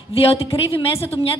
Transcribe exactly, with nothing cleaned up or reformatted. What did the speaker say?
Διότι κρύβει μέσα του μια